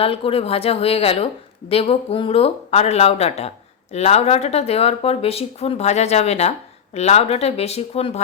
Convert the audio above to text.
লাল করে ভাজা হয়ে গেল। দেব কুমড়ো আর লাউ ডাঁটা। লাউ ডাঁটাটা দেওয়ার পর বেশিক্ষণ ভাজা যাবে না। লাউ ডাঁটা বেশিক্ষণ।